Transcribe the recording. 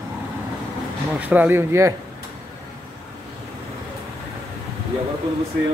Vou mostrar ali onde é. E agora quando você